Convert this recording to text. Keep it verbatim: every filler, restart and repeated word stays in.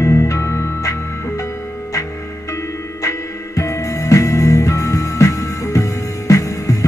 (no speech)